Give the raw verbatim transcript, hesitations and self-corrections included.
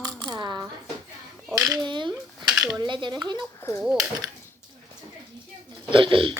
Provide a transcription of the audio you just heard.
자, 얼음 다시 원래대로 해놓고.